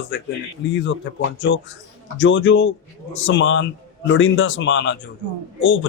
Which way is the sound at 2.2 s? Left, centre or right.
Left.